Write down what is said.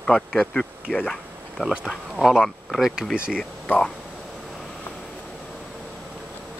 Kaikkea tykkiä ja tällaista alan rekvisiittaa.